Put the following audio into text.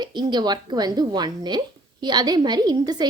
இங்கே ஒர்க் வந்து 1. அதே மாதிரி இந்த சைடு.